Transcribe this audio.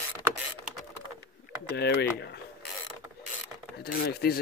There we go. I don't know if this